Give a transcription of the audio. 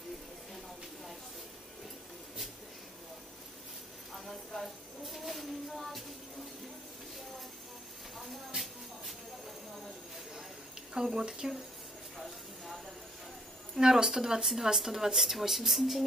Колготки. На рост 122-128 см.